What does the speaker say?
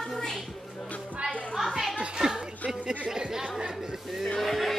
Okay, let's go.